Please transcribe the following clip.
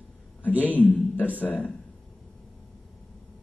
Again, that's a